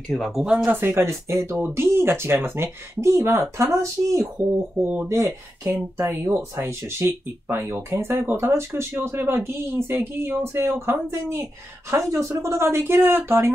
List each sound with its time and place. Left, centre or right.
0.1 s speech: centre
0.7 s speech: right